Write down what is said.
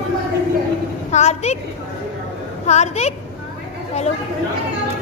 Hardik, Hardik, hello.